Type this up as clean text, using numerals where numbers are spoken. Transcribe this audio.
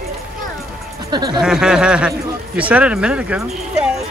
You said it a minute ago.